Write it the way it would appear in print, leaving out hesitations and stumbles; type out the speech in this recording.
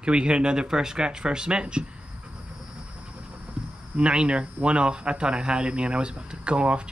Can we get another first scratch, first smash? Niner, one off. I thought I had it, man. I was about to go off.